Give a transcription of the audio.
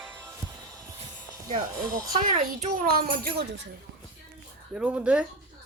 자, 이거 카메라 이쪽으로 한번 찍어주세요. 여러분들.